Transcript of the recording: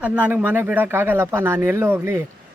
ಅದು ನನಗೆ ಮನೆ ಬಿಡೋಕ್ಕಾಗಲ್ಲಪ್ಪ, ನಾನು ಎಲ್ಲಿ ಹೋಗಲಿ?